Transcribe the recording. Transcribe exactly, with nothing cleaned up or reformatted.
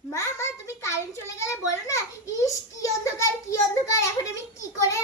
মা মা, তুমি কারেন্ট চলে গেলে বলো না, ইস কি অন্ধকার, কি অন্ধকার, এখন আমি কি করে।